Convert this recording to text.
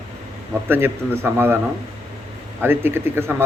మొత్తం చెప్తుంది సమాధానం. అది తిక్క తిక్క సమాధానం.